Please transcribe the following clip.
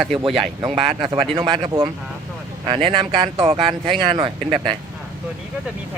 เซลบัวใหญ่น้องบาสสวัสดีน้องบาสครับผม ครับสวัสดี แนะนำการต่อการใช้งานหน่อยเป็นแบบไหน ตัวนี้ก็จะมีแ